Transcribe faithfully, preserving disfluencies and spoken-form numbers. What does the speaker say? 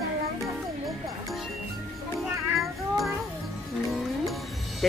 ร้านไข่มุกเหรอ จะเอาด้วย อืม